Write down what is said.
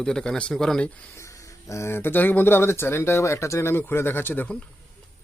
এটা কানেকশন করা নেই। তো যাই হোক বন্ধুরা, আমাদের চ্যানেলটা একটা চ্যানেল আমি খুলে দেখাচ্ছি, দেখুন।